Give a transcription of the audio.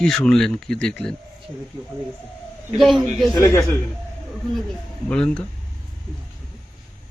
কি শুনলেন, কি দেখলেন? ছেলে গেছে ওখানে। ওখানে গেছে। বলেন তো।